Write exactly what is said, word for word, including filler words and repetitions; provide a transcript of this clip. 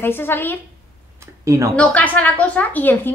A salir, Y no, no casa la cosa y encima.